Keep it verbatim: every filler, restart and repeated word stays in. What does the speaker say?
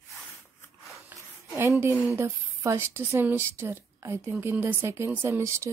And in the first semester, I think in the second semester.